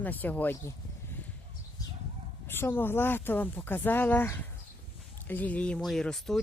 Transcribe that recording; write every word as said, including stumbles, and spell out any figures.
На сьогодні. Що могла, то вам показала. Лілії мої ростуть.